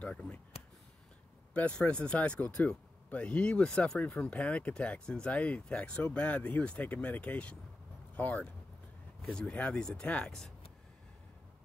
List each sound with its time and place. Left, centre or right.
0.0 s speech: left
1.5 s speech: left